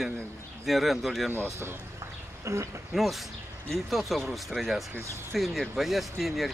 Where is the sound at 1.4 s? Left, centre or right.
Right.